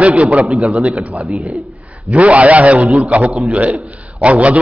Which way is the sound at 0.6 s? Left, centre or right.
Right.